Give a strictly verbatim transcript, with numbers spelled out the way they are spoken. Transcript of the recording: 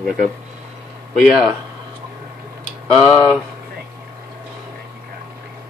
Back up. But yeah. Uh.